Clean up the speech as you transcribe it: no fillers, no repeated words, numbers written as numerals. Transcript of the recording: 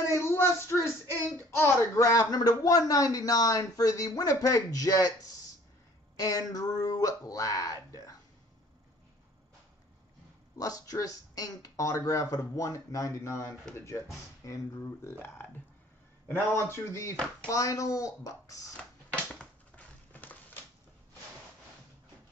A Lustrous Ink autograph, number to 199 for the Winnipeg Jets, Andrew Ladd. Lustrous Ink autograph out of 199 for the Jets, Andrew Ladd. And now on to the final box.